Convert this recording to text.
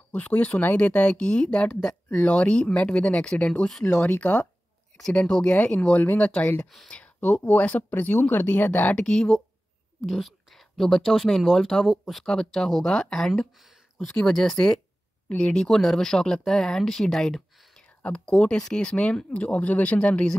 उसको ये सुनाई देता है कि that lorry met with an accident, उस लॉरी का एक्सीडेंट हो गया है involving a child. तो वो ऐसा प्रिज्यूम करती है दैट कि वो जो बच्चा उसमें इन्वॉल्व था वो उसका बच्चा होगा एंड उसकी वजह से लेडी को नर्वस शॉक लगता है and she died. अब कोर्ट इस केस में जो observations and reason.